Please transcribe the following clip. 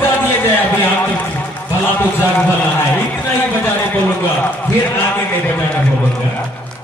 दिया जाए अभी आप भला तो जग भला है, इतना ही बजाने बोलूंगा, फिर आगे नहीं बजाने बोलूंगा।